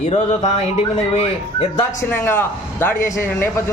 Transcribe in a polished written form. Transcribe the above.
ఈరోజు తన ఇంటి మీదకి పోయి నిర్దాక్షిణ్యంగా దాడి చేసే నేపథ్యం.